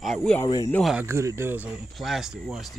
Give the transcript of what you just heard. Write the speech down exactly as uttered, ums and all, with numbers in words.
All right, we already know how good it does on plastic. Watch